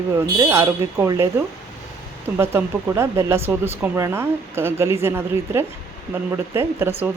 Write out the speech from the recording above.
ಅಂದರೆ ಆರೋಗ್ಯಕ್ಕೂ ಒಳ್ಳೆಯದು, ತುಂಬ ತಂಪು ಕೂಡ. ಬೆಲ್ಲ ಸೋದಿಸ್ಕೊಂಬಿಡೋಣ, ಗಲೀಜೇನಾದರೂ ಇದ್ದರೆ ಬಂದ್ಬಿಡುತ್ತೆ. ಈ ಥರ.